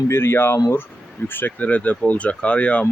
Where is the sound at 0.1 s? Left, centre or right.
Left.